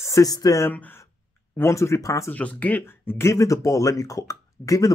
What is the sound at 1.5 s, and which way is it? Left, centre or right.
Speech, left.